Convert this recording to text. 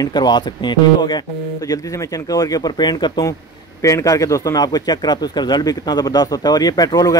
करवा सकते हैं। ठीक हो गया, तो जल्दी से मैं चैन कवर के ऊपर पेंट करता हूँ। पेंट करके दोस्तों मैं आपको चेक कराता हूँ इसका रिजल्ट भी कितना ज़बरदस्त होता है। और ये पेट्रोल वगैरह।